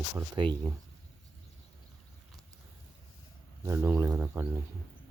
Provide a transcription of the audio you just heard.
ખડ થઈ ગયું. ડુંગળી બધા કાઢી નાખી.